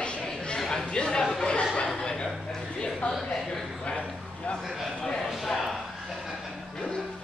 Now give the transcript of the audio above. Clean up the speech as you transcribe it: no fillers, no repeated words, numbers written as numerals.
I did have a case, by the way. I did. Yeah. Really?